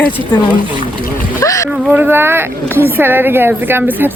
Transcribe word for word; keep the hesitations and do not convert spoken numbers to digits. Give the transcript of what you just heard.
Gerçekten olmuş. Burada kiliseleri gezdik ama biz hep.